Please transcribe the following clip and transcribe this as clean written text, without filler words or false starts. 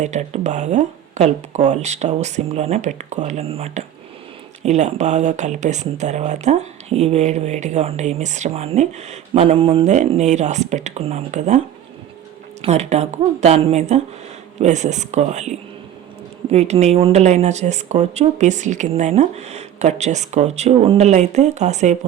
అయ్యేటట్టు బాగా కలుపుకోవాలి. స్టవ్ సిమ్లోనే పెట్టుకోవాలన్నమాట. ఇలా బాగా కలిపేసిన తర్వాత ఈ వేడి వేడిగా ఉండే ఈ మిశ్రమాన్ని మనం ముందే నెయ్యి రాసి పెట్టుకున్నాం కదా అరిటాకు, దాని మీద వేసేసుకోవాలి. వీటిని ఉండలైనా చేసుకోవచ్చు, పీసుల కిందైనా కట్ చేసుకోవచ్చు. ఉండలైతే కాసేపు.